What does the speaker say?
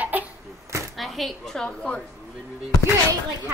I hate chocolate. You ate like